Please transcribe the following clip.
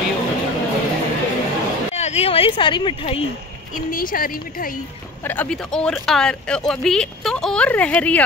आ गई हमारी सारी मिठाई, इतनी सारी मिठाई, और अभी तो और रह रही है।